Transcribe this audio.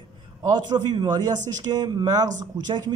آتروفی بیماری هستش که مغز کوچک.